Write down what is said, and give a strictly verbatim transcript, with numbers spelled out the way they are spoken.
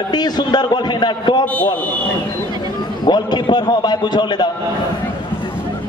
अति सुंदर गोल है ना, टॉप गोल, गोलकीपर हो बाय बुझाव लेदा।